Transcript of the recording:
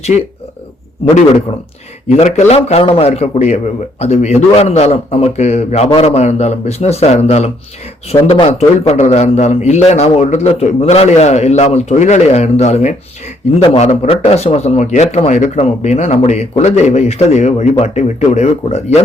முடிவெடுக்கணும். இதற்கெல்லாம் காரணமாக இருக்கக்கூடிய அது எதுவாக இருந்தாலும், நமக்கு வியாபாரமாக இருந்தாலும், பிஸ்னஸாக இருந்தாலும், சொந்தமாக தொழில் பண்ணுறதா இருந்தாலும், இல்லை நாம் ஒரு இடத்துல முதலாளியாக இல்லாமல் தொழிலாளியாக இருந்தாலுமே இந்த மாதம் புரட்டாசி மாதம் நமக்கு ஏற்றமாக இருக்கணும் அப்படின்னா நம்முடைய குலதெய்வ இஷ்ட தெய்வ வழிபாட்டை விட்டு விடவே கூடாது.